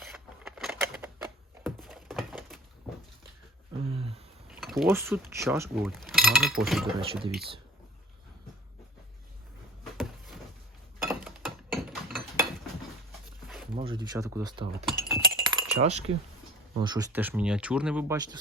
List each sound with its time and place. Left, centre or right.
0.0 s scissors: centre
1.6 s a sound: centre
3.8 s a sound: centre
4.4 s speech: centre
7.0 s speech: centre
11.1 s a sound: centre
13.7 s speech: centre
14.8 s speech: centre
15.4 s clink: centre
16.7 s speech: centre